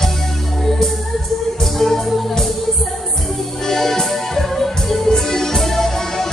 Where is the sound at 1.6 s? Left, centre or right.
Centre.